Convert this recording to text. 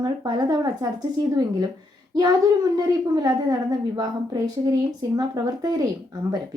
പലതവണ ചർച്ച ചെയ്തുവെങ്കിലും യാതൊരു മുന്നറിയിപ്പുമില്ലാതെ നടന്ന വിവാഹം പ്രേക്ഷകരെയും സിനിമാ പ്രവർത്തകരെയും അമ്പരപ്പിച്ചു.